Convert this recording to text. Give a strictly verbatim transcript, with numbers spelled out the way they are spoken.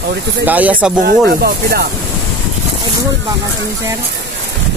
Gaya sa Bohol. Pila. Ay, Bohol ba kasi sir?